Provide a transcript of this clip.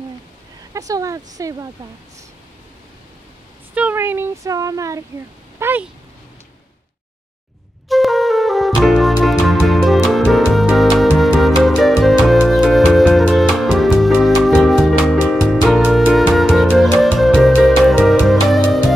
That's all I have to say about that. It's still raining, so I'm out of here. Bye!